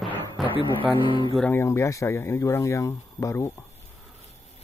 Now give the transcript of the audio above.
Tapi bukan jurang yang biasa ya, ini jurang yang baru.